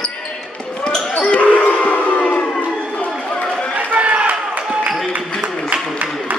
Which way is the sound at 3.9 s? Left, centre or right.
Right.